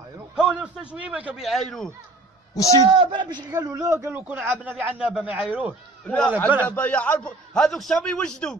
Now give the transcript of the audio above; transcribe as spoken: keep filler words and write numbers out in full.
هو الأستاذ وين كانوا يعايروه. وسيد آه، باش قالوا لا، قالوا كون عابنا في عنابه ما يعايروش. لا، عنابه يعرفوا هذوك سامي يوجدوا.